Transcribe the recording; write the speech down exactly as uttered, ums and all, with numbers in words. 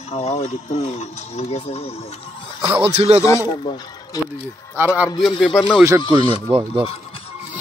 হাওয়া ওই দিক তো গেছে। হাওয়া ছিল এতক্ষণ ওইদিকে। আর আর দুজন পেপার না ওই সাইড করি না, বল ধর।